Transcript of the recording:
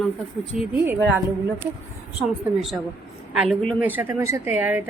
লঙ্কা কুচিয়ে দিয়ে এবার আলুগুলোকে সমস্ত মেশাবো। আলুগুলো মেশাতে মেশাতে আর এটা।